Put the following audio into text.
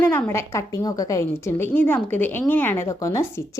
നമ്മുടെ കട്ടിങ്ങൊക്കെ കഴിഞ്ഞിട്ടുണ്ട്. ഇനി നമുക്കിത് എങ്ങനെയാണ് ഇതൊക്കെ ഒന്ന് സ്റ്റിച്ച്